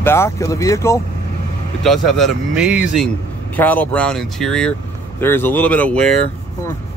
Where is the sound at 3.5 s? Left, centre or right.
Centre.